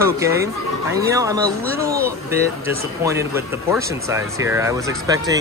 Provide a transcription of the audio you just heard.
Poke. I'm a little bit disappointed with the portion size here. I was expecting